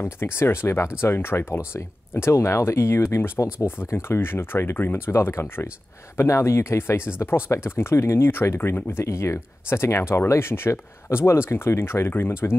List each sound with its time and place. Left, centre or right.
0.0 s speech: left